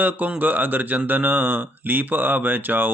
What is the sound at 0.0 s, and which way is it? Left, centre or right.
Speech, right.